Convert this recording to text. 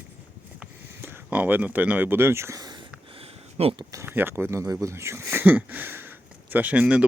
О, видно той новий будиночок. Ну, тобто, як видно новий будиночок. Це ще не.